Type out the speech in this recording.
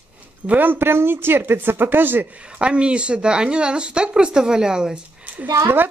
Вам прям не терпится, покажи. А Миша, да, она что, так просто валялась? Да. Давай.